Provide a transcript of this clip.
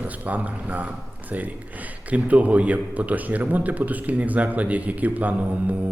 У нас в планах на цей рік. Крім того, є поточні ремонти по дошкільних закладах, які в плановому